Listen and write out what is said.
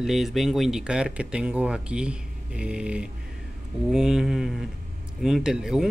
Les vengo a indicar que tengo aquí un